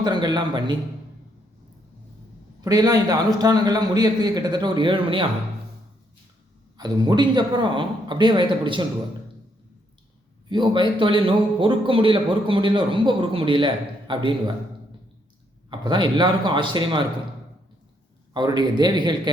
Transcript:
மந்திரங்கள்லாம் பண்ணி இப்படியெல்லாம் இந்த அனுஷ்டானங்கள்லாம் முடியறதுக்கு கிட்டத்தட்ட ஒரு 7 மணி ஆகும். அது முடிஞ்சப்புறம் அப்படியே வயத்தை பிடிச்சுன்றுவார். ஐயோ வயத்து வலி நோவு பொறுக்க முடியல, பொறுக்க முடியல, ரொம்ப பொறுக்க முடியல அப்படின்னுவார். அப்போ தான் எல்லாருக்கும் ஆச்சரியமாக இருக்கும். அவருடைய தேவிகள்.